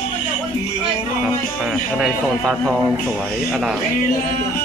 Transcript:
ครับข้างในโซนปลาทองสวยอร่าม